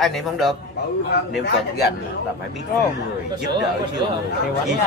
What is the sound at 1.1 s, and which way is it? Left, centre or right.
Speech, left.